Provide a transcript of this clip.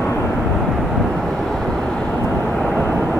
(no speech)